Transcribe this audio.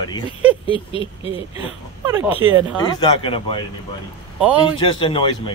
What a kid, huh? He's not going to bite anybody. Oh, He's just a noisemaker.